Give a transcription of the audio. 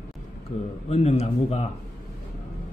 그 은행나무가.